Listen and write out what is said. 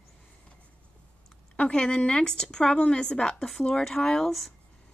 Okay, the next problem is about the floor tiles.